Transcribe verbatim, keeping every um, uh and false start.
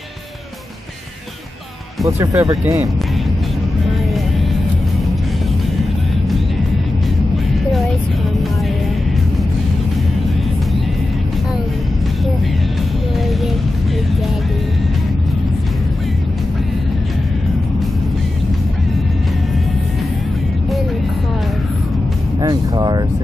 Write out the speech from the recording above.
What's your favorite game? Mario. The race car Mario. Um, the Mario Spaghetti. And cars. And cars.